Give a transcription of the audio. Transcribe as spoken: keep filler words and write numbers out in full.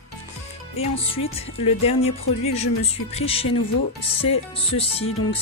Et ensuite, le dernier produit que je me suis pris chez Nouveau, c'est ceci. Donc